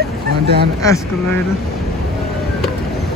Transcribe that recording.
Going down the escalator.